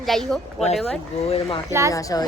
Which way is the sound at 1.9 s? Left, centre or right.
Centre.